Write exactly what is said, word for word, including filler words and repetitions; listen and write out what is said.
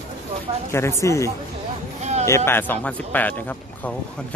Galaxy เอ แปด สองพันสิบแปด นะครับเขาค่อน